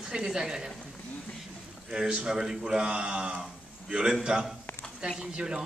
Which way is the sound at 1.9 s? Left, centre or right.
Centre.